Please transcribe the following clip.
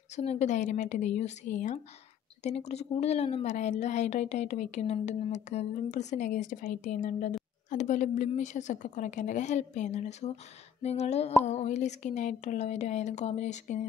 So നിങ്ങൾക്ക് ധൈര്യമായിട്ട് ഇത് യൂസ് ചെയ്യാം. ഇതിനെക്കുറിച്ച് കൂടുതലൊന്നും പറയാനില്ല. ഹൈഡ്രേറ്റ് ആയിട്ട് വെക്കുന്നുണ്ട്, നമുക്ക് പിമ്പിൾസിന് അഗേൻസ്റ്റ് ഫൈറ്റ് ചെയ്യുന്നുണ്ട്, അതുപോലെ ബ്ലിമിഷസ് ഒക്കെ കുറയ്ക്കാനൊക്കെ ഹെൽപ്പ് ചെയ്യുന്നുണ്ട്. സോ നിങ്ങൾ ഓയിലി സ്കിന്നായിട്ടുള്ളവരായാലും കോമ്പിനേഷൻ സ്കിൻ.